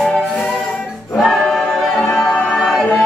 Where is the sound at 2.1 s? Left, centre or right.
Centre.